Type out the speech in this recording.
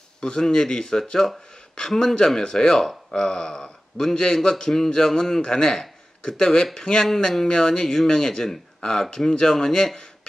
무슨 일이 있었죠? 판문점에서요. 문재인과 김정은 간에 그때 왜 평양냉면이 유명해진, 김정은이